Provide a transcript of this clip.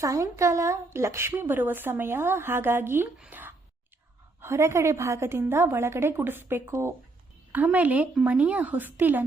ಸಾಯಂಕಾಲ ಲಕ್ಷ್ಮಿ ಬರುವ ಸಮಯ, ಹಾಗಾಗಿ ಹೊರಗಡೆ ಭಾಗದಿಂದ ಒಳಗಡೆ ಗುಡಿಸ್ಬೇಕು. ಆಮೇಲೆ ಮನೆಯ ಹೊಸ್ತಿಲನ್ನು.